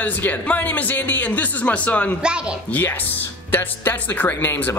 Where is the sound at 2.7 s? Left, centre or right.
Left.